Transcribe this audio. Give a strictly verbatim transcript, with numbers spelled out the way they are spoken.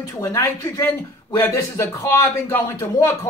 To a nitrogen, where this is a carbon going to more carbon.